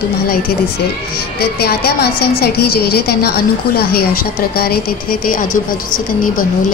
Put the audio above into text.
तुम्हाला इथे दिसेल. तर त्या त्या माशांसाठी जे जे त्यांना अनुकूल आहे अशा प्रकारे तेथे ते आजूबाजूचं त्यांनी बनवलं.